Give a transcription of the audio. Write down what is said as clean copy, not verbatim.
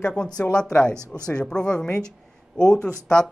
Que aconteceu lá atrás. Ou seja, provavelmente outros.